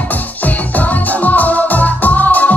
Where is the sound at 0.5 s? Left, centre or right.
Left.